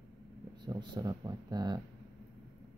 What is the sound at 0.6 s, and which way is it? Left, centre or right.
Speech, centre.